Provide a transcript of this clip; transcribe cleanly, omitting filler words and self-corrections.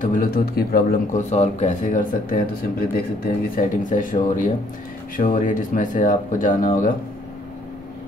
तो ब्लूटूथ की प्रॉब्लम को सॉल्व कैसे कर सकते हैं, तो सिंपली देख सकते हैं कि सेटिंग्स है शो हो रही है, जिसमें से आपको जाना होगा।